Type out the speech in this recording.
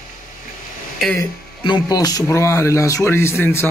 E non posso provare la sua resistenza.